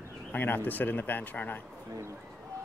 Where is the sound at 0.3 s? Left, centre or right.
Left.